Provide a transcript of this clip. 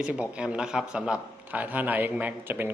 26 แอมป์นะครับสำหรับ Triton RX Max จะเป็น